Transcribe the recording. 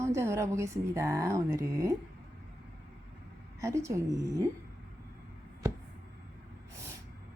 혼자 놀아보겠습니다. 오늘은 하루 종일.